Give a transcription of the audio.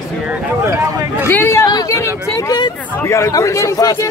Diddy, are we getting tickets? We got Are we getting tickets?